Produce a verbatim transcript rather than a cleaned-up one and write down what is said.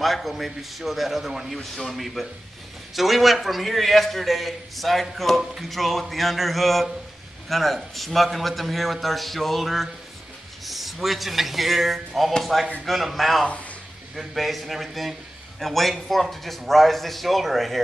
Michael maybe show that other one he was showing me, but so we went from here yesterday, side control with the underhook, kind of schmucking with them here with our shoulder, switching to here, almost like you're gonna mount, good base and everything, and waiting for him to just rise this shoulder right here.